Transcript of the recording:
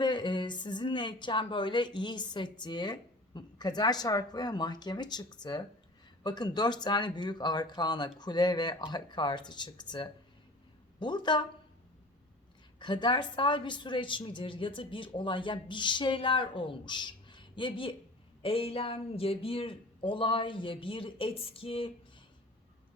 Ve sizinleyken böyle iyi hissettiği kader çarkı ve mahkeme çıktı. Bakın 4 tane büyük arkana, kule ve ay kartı çıktı. Burada kadersel bir süreç midir ya da bir olay, yani bir şeyler olmuş. Ya bir eylem, ya bir olay, ya bir etki.